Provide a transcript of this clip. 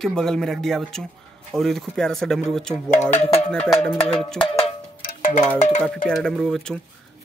के बगल में रख दिया बच्चों। और ये देखो प्यारा सा डमरू बच्चों, वाह ये देखो कितना प्यारा डमरू है बच्चों, वाह ये तो काफ़ी प्यारा डमरू है बच्चों।